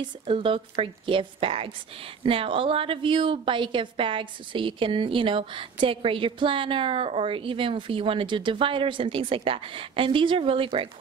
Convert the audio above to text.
Look for gift bags. Now, a lot of you buy gift bags so you can, you know, decorate your planner, or even if you want to do dividers and things like that. And these are really great.